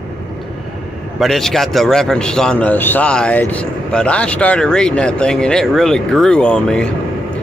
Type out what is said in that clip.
But it's got the references on the sides. But I started reading that thing and it really grew on me.